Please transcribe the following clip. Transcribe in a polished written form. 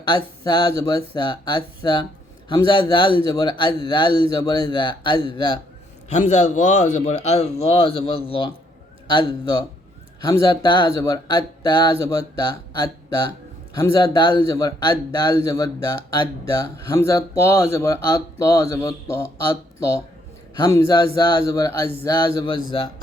আসা জবর সা, আসা। হামজা জাল জবর আজাল জবর জা, আজ্জা। হামজা য জবর আ য জবর য, আয। হামজা তা জবর আত্তা জবর তা, আত্তা। হামজা দাল জবর আদ দাল জবর দা, আদ্দা। হামজা ত জবর আত ত জবর ত, আত। হামজা জা জবর আজ্জা জবর জা।